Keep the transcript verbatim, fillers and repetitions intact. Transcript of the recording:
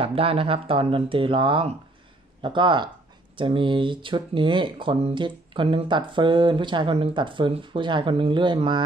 จับได้นะครับ ตอนดนตรีร้อง แล้วก็จะมีชุดนี้คนที่คนนึงตัดฟืน ผู้ชายคนนึงตัดฟืน ผู้ชายคนนึงเลื่อยไม้